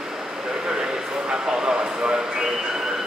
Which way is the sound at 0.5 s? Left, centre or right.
Centre.